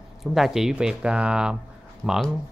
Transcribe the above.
Chúng ta chỉ việc mở.